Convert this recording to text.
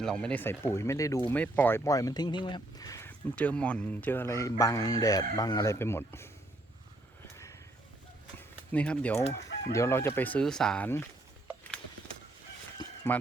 เราไม่ได้ใส่ปุ๋ยไม่ได้ดูไม่ปล่อยปล่อยมันทิ้งทิ้งไว้ครับ มันเจอหม่อนเจออะไรบังแดดบังอะไรไปหมด นี่ครับ เดี๋ยวเราจะไปซื้อสาร มา